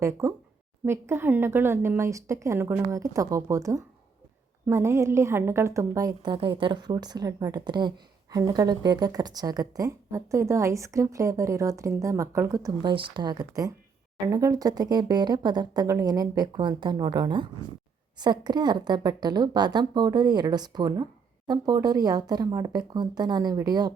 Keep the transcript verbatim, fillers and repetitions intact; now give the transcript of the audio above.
ಬೇಕು. ಮಿಕ್ಕ ಹಣ್ಣುಗಳು ನಿಮ್ಮ ಇಷ್ಟಕ್ಕೆ ಅನುಗುಣವಾಗಿ ತಗೋಬೋದು. ಮನೆಯಲ್ಲಿ ಹಣ್ಣುಗಳು ತುಂಬ ಇದ್ದಾಗ ಈ ಥರ ಫ್ರೂಟ್ ಸಲಾಡ್ ಮಾಡಿದ್ರೆ ಹಣ್ಣುಗಳು ಬೇಗ ಖರ್ಚಾಗುತ್ತೆ ಮತ್ತು ಇದು ice cream flavour ಇರೋದ್ರಿಂದ ಮಕ್ಕಳಿಗೂ ತುಂಬ ಇಷ್ಟ ಆಗುತ್ತೆ. ಹಣ್ಣುಗಳ ಜೊತೆಗೆ ಬೇರೆ ಪದಾರ್ಥಗಳು ಏನೇನು ಬೇಕು ಅಂತ ನೋಡೋಣ. ಸಕ್ಕರೆ ಅರ್ಧ ಬಟ್ಟಲು, ಬಾದಾಮ್ ಪೌಡರ್ ಎರಡು ಸ್ಪೂನು. ಬಾದಾಮ್ ಪೌಡರ್ ಯಾವ ಥರ ಮಾಡಬೇಕು ಅಂತ ನಾನು ವಿಡಿಯೋ.